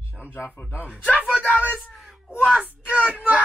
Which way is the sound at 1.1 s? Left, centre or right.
Right.